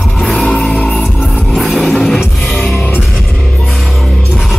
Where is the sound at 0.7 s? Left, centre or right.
Left.